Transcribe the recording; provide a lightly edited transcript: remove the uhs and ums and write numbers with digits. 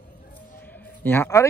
यहाँ। अरे।